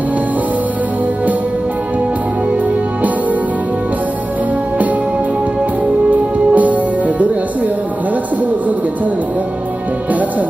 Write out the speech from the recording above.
네, 노래 아시면 다 같이 불러주셔도 괜찮으니까 네, 다 같이.